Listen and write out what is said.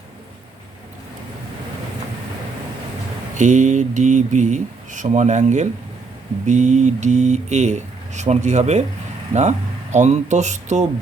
ADB সমান angle BDA সমান কী হবে না অন্তস্থ।